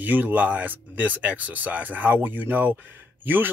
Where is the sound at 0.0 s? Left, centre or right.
Right.